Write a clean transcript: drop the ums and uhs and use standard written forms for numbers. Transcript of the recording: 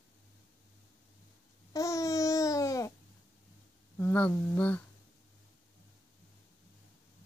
Mamma.